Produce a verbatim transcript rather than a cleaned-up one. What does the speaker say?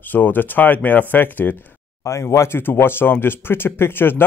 so the tide may affect it. I invite you to watch some of these pretty pictures.